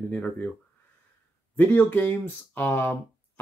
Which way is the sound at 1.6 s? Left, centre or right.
Left.